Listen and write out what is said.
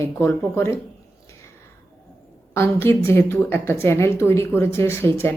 গল্প করে। অঙ্কিত যেহেতু একটা চ্যানেল তৈরি করেছে, সেই চ্যানেল।